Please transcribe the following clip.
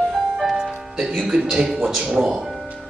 That you can take what's wrong.